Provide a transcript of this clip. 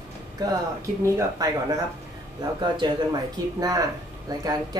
ก็คลิปนี้ก็ไปก่อนนะครับ แล้วก็เจอกันใหม่คลิปหน้ารายการแก้